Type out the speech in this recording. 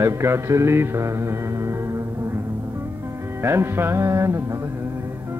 I've got to leave her and find another.